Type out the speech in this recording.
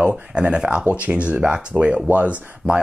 And then if Apple changes it back to the way it was, my